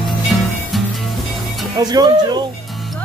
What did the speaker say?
How's it going, Jill?